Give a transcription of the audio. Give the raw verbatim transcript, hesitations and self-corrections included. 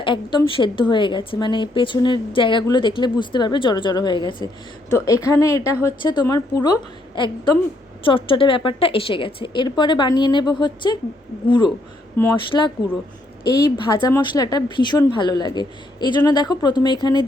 একদম সেদ্ধ হয়ে গেছে, মানে পেছনের জায়গাগুলো দেখলে বুঝতে পারবে জড়ো জড়ো হয়ে গেছে। তো এখানে এটা হচ্ছে তোমার পুরো একদম চটচটে ব্যাপারটা এসে গেছে। এরপরে বানিয়ে নেব হচ্ছে গুঁড়ো, মশলা গুঁড়ো। এই ভাজা মশলাটা ভীষণ ভালো লাগে, এই জন্য দেখো প্রথমে এখানে।